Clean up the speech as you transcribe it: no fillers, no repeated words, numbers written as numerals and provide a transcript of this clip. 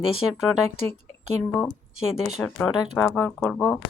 দেশের প্রোডাক্টই কিনবো, সেই দেশের প্রোডাক্ট ব্যবহার করব।